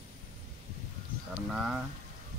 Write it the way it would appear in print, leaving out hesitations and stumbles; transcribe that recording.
Karena